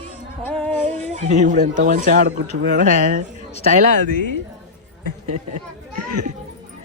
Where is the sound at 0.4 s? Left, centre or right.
Centre.